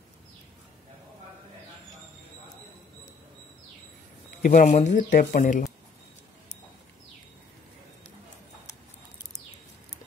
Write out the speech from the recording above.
இப்போ நம்ம வந்து டேப் பண்ணிடலாம்.